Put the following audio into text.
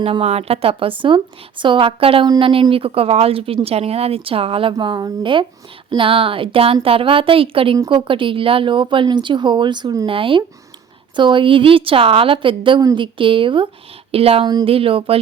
అన్నమాట తపస్సు. సో అక్కడ ఉన్న నేను మీకు ఒక వాల్ చూపించాను కదా, అది చాలా బాగుండే. దాని తర్వాత ఇక్కడ ఇంకొకటి ఇలా లోపల నుంచి హోల్స్ ఉన్నాయి. సో ఇది చాలా పెద్దగా ఉంది కేవ్, ఇలా ఉంది లోపల.